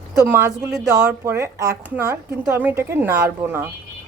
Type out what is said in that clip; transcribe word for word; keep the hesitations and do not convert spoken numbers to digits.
তো মাছগুলি দেওয়ার পরে এখন আর কিন্তু আমি এটাকে নাড়বো না।